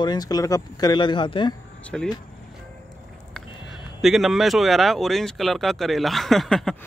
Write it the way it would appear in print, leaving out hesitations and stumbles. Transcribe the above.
Orange colour का करेला दिखाते हैं, चलिए। देखिए 90 हो रहा है ऑरेंज कलर का करेला।